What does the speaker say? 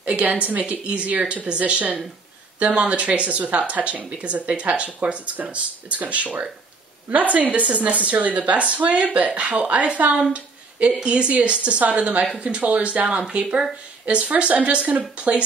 Again, to make it easier to position them on the traces without touching, because if they touch, of course, it's gonna short. I'm not saying this is necessarily the best way, but how I found it easiest to solder the microcontrollers down on paper is first I'm just going to place